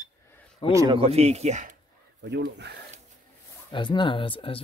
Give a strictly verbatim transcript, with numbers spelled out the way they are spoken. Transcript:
Kocsinak a fékje. Vagy ólom. Ez nem, ez, ez.